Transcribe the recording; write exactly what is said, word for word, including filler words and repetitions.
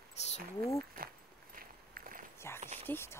Super. Ja, richtig toll.